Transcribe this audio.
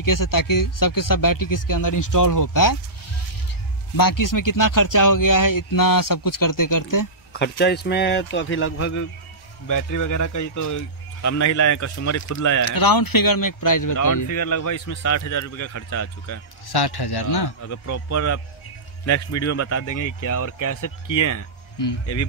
तरीके से, ताकि सबके सब बैटरी इसके अंदर इंस्टॉल हो पाए। बाकी इसमें कितना खर्चा हो गया है इतना सब कुछ करते करते? खर्चा इसमें तो अभी लगभग बैटरी वगैरह का ही तो हम नहीं लाए हैं, कस्टमर ही खुद लाया है। राउंड फिगर में एक प्राइस बताइए। राउंड फिगर लगभग इसमें 60,000 रुपये का खर्चा आ चुका है। 60,000 ना? हाँ, अगर प्रॉपर आप नेक्स्ट वीडियो में बता देंगे कि क्या और कैसे किए हैं, ये भी।